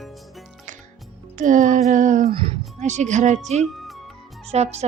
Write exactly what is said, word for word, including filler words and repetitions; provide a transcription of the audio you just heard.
तर अशी घराची साफसफाई.